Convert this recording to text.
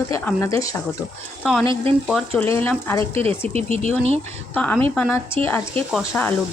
আপনাদের স্বাগত। তো অনেক দিন পর চলে এলাম আরেকটি রেসিপি ভিডিও নিয়ে। তো আমি বানাচ্ছি আজকে কষা আলুর।